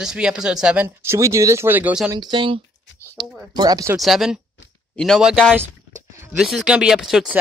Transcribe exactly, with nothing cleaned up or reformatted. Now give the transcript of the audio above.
This be episode seven? Should we do this for the ghost hunting thing? Sure. For episode seven? You know what, guys? This is gonna be episode seven.